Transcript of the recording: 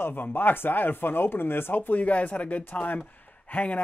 Love unboxing. I had fun opening this. Hopefully you guys had a good time hanging